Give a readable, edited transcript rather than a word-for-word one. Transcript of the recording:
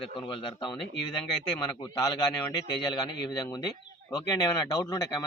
కొనుగోలు జరుగుతూ ఉంది. ఈ విధంగా అయితే మనకు తాలు కానివ్వండి, తేజాలు కానీ ఈ విధంగా ఉంది. ఓకే అండి, ఏమైనా డౌట్లు ఉంటే.